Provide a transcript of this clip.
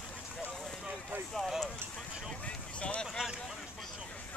You saw that first?